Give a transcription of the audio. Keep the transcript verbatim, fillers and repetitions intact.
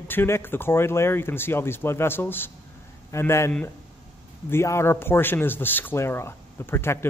Tunic, the choroid layer, you can see all these blood vessels. And then the outer portion is the sclera, the protective.